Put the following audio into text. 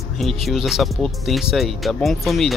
A gente usa essa potência aí, tá bom, família?